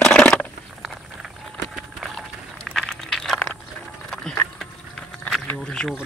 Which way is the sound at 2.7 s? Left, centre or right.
Centre.